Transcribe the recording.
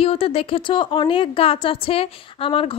ভিডিওতে দেখেছো অনেক গাছ আছে আমার।